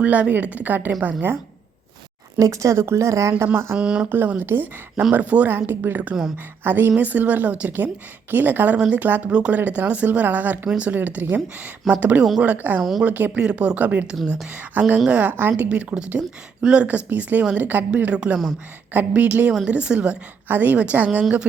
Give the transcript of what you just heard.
ஃபுல்லாகவே எடுத்துகிட்டு காட்டுறேன் பாருங்கள். நெக்ஸ்ட் அதுக்குள்ளே ரேண்டமாக அங்கனக்குள்ளே வந்துட்டு number 4 antique beat இருக்குல்ல மேம், அதையுமே சில்வரில் வச்சுருக்கேன். கீழே கலர் வந்து cloth blue colour எடுத்தனால சில்வர் அழகாக இருக்குமேனு சொல்லி எடுத்திருக்கேன். மற்றபடி உங்களுக்கு எப்படி விருப்பம் இருக்கோ அப்படி எடுத்துக்கோங்க. அங்கங்கே ஆன்டிக் பீட் கொடுத்துட்டு உள்ளே இருக்க பீஸ்லேயே வந்துட்டு கட் பீட் இருக்குல்ல மேம், கட் பீட்லேயே வந்துட்டு சில்வர் அதையும் வச்சு அங்கங்கே.